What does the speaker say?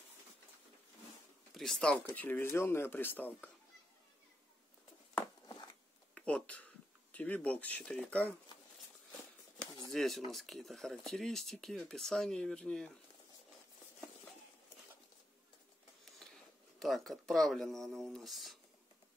Приставка, телевизионная приставка от TV Box 4K. Здесь у нас какие-то характеристики, описание вернее. Так, отправлена она у нас.